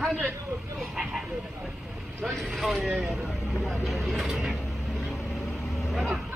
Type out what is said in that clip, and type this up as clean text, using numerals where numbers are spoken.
100. Oh, yeah.